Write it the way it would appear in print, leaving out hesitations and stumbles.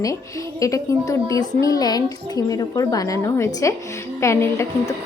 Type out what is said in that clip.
এটা কিন্তু ডিজনিল্যান্ড থিমের ওপর বানানো হয়েছে। প্যানেলটা কিন্তু।